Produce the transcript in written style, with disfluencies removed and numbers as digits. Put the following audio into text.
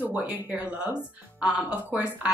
To what your hair loves. Of course, I